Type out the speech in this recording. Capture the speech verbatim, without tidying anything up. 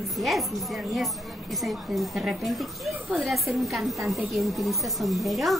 Yes, yes, yes. De repente, ¿quién podrá ser un cantante que utiliza sombrero?